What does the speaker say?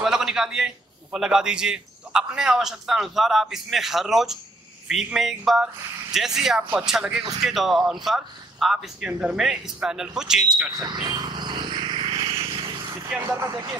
वाला को निकालिए, ऊपर लगा दीजिए। तो अपने आवश्यकता अनुसार आप इसमें हर रोज वीक में एक बार, जैसे ही आपको अच्छा लगे उसके अनुसार आप इसके अंदर में इस पैनल को चेंज कर सकते हैं। इसके अंदर में देखिए।